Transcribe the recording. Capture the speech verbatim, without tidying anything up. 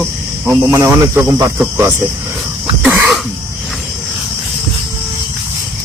মানে অনেক রকম পার্থক্য আছে।